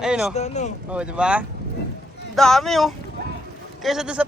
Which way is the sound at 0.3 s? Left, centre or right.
Left.